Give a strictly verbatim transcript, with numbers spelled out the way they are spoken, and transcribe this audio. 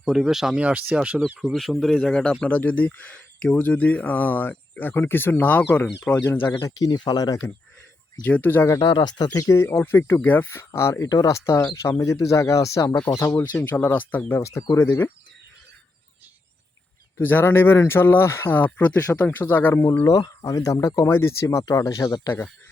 পরিবেশ। আমি আসছি আসলে খুবই সুন্দর এই জায়গাটা। আপনারা যদি কেউ যদি এখন কিছু নাও করেন, প্রয়োজনে জায়গাটা কিনে ফালায় রাখেন। যেহেতু জায়গাটা রাস্তা থেকে অল্প একটু গ্যাপ, আর এটাও রাস্তা সামনে যেহেতু জায়গা আছে, আমরা কথা বলছি, ইনশাল্লাহ রাস্তার ব্যবস্থা করে দেবে। তো যারা নেবেন ইনশাল্লাহ প্রতি শতাংশ জায়গার মূল্য আমি দামটা কমাই দিচ্ছি মাত্র আঠাশ হাজার টাকা।